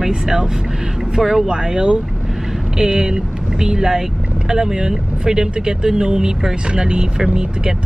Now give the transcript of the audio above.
Myself for a while and be like, alam mo yun, for them to get to know me personally, for me to get to